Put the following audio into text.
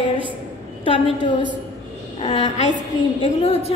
Tomatoes, ice cream, এগুলো হচ্ছে।